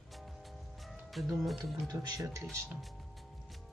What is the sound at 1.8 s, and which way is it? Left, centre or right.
Speech, right.